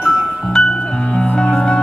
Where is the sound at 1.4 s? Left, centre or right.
Centre.